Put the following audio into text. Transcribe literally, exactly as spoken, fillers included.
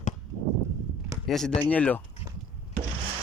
Yan si Daniel oh.